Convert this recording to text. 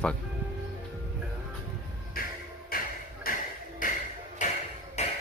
Phật.